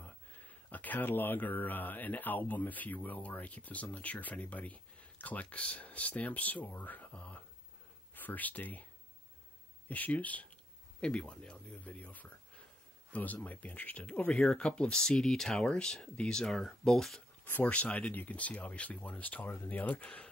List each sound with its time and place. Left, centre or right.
0.0 s speech: left
9.8 s speech: left
14.3 s speech: centre
14.6 s speech: left
15.0 s speech: centre
17.5 s speech: left
17.7 s speech: left